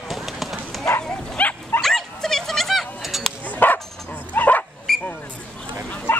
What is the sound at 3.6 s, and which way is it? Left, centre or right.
Bow-wow, left.